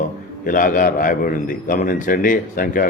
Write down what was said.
ఇలాగా రాయబడింది. గమనించండి. సంఖ్యా.